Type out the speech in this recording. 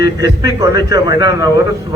SP कॉलेजच्या मैदानावर.